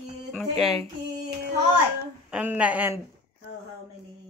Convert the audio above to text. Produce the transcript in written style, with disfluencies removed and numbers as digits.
Okay. Thank you. And the end. How many?